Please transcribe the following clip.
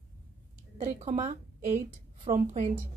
3,8 from point